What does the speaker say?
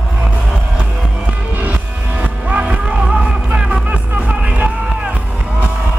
Rock and Roll Hall of Famer, Mr. Buddy Guy!